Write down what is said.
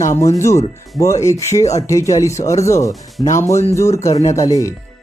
नामंजूर व 148 अर्ज नामंजूर करण्यात आले.